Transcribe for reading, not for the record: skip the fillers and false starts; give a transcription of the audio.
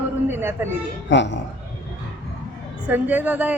वरून देण्यात आलेली आहे. हां हां संजय दादा.